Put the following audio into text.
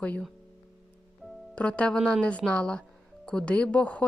Проте вона не знала, куди Бог.